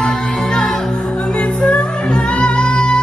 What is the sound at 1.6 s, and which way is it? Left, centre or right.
Music, left.